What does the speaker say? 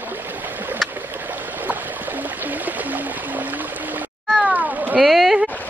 Eh.